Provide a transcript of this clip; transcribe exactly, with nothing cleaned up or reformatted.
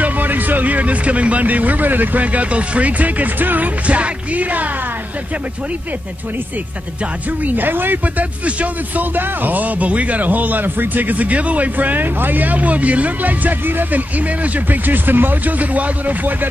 Morning Show here this coming Monday. We're ready to crank out those free tickets, too. Shakira! September twenty-fifth and twenty-sixth at the Dodge Arena. Hey, wait, but that's the show that sold out. Oh, but we got a whole lot of free tickets to give away, Frank. Oh, yeah? Well, if you look like Shakira, then email us your pictures to mojos at wild one oh four dot